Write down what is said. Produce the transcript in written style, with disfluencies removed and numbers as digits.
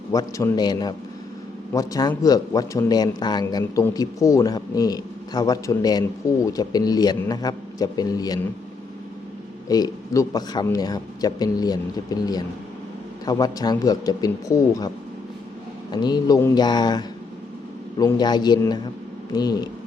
วัดชนแดนนะครับ วัดช้างเผือกวัดชนแดนต่างกันตรงที่ผู้นะครับ นี่ถ้าวัดชนแดนผู้จะเป็นเหรียญนะครับ จะเป็นเหรียญ เอ้รูปประคำเนี่ยครับ จะเป็นเหรียญจะเป็นเหรียญ ถ้าวัดช้างเผือกจะเป็นผู้ครับ อันนี้ลงยาเย็นนะครับ นี่